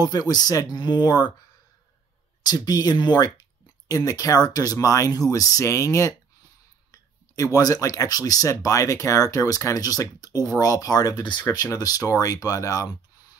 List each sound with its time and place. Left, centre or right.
0.0 s speech: left
2.4 s speech: left
3.9 s speech: left